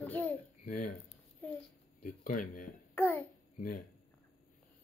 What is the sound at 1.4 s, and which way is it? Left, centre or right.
Speech, centre.